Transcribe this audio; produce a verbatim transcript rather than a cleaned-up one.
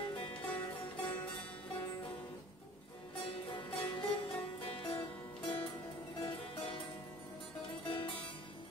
(no speech)